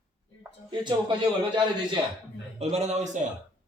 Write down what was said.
1.5까지 여기 얼마인지 알아야 되지? 네. 얼마나 나와 있어요?